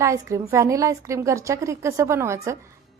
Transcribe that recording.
Ice cream, vanilla ice cream घरच्या घरी कसं बनवायचं?